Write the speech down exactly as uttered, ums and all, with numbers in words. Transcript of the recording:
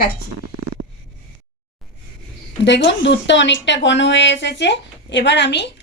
দেখুন, দুধটা অনেকটা ঘন হয়ে এসেছে। এবার আমি